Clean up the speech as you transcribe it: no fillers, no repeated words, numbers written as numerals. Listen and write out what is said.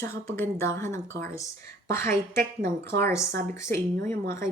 Tsaka pagandahan ng cars. Pa-high-tech ng cars. Sabi ko sa inyo, yung mga